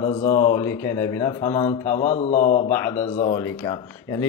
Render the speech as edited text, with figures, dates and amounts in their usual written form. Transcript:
ذلك نبینا فمن تولى بعد ذلك، یعنی.